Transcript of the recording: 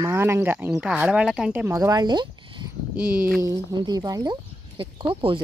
సమానంగా ఇంకా ఆడవాళ్ళకంటే మగవాళ్ళే ఈ హిందీ వాళ్ళు ఎక్కువ పూజ.